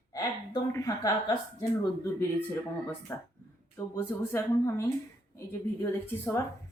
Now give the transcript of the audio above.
একদম ফাঁকা আকাশ, যেন রোদ্দুর বেরিয়েছে এরকম অবস্থা। তো বসে বসে এখন আমি এই যে ভিডিও দেখছি সবার।